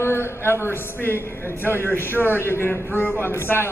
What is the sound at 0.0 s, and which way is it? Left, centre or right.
A man's voice, left.